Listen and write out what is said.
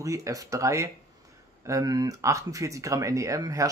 F3, 48 Gramm NEM,